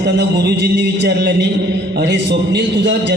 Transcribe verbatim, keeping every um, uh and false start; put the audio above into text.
असताना गुरुजींनी विचारलं नाही, अरे स्वप्नील, तुझा.